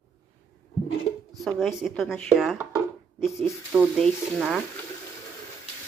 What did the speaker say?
So guys, ito na siya. This is 2 days na.